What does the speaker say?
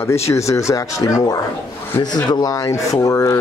This year there's actually more. This is the line for